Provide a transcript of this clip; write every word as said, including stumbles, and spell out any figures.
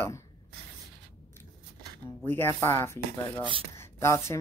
We got five for you, Virgo. Thoughts and